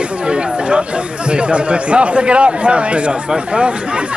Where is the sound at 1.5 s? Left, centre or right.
Right.